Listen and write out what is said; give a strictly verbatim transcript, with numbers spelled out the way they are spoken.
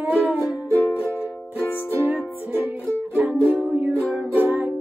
That's the day I knew you were my.